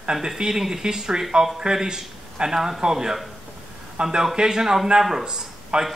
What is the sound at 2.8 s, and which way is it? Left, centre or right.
Speech, right.